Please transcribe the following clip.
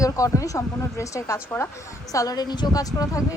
কটনের সম্পূর্ণ ড্রেসটাই কাজ করা, সালোয়ারের নিচেও কাজ করা থাকবে।